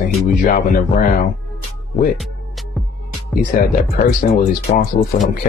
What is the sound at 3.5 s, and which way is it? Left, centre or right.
Speech, left.